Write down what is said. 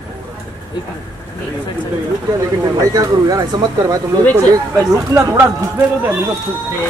भाई क्या करूँ यार, ऐसा मत कर भाई, तुम लोग तो रुकना थोड़ा, घुसने तो दे मुझे।